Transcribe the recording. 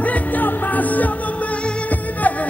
Pick up my shovel, baby.